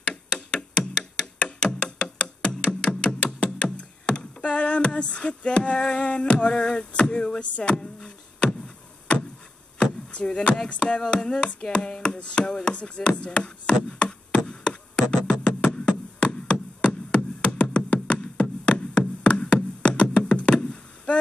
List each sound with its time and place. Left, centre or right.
0.3 s music: left
5.8 s chopping: centre
6.0 s chopping: left
10.1 s chopping: left
12.8 s speech: left
14.5 s a sound: left
15.4 s music: left